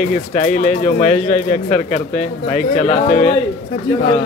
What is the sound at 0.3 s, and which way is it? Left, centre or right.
Speech, left.